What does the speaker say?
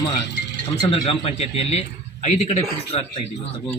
ನಮ್ಮ ಕಮ್ಮಸಂದ್ರ ಗ್ರಾಮ ಪಂಚಾಯತಿಯಲ್ಲಿ 5 ಕಡೆ ಫಿಲ್ಟರ್ ಆಗ್ತಾ ಇದ್ದೀವಿ.